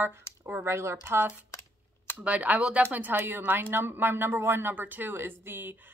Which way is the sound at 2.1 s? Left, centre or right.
Right.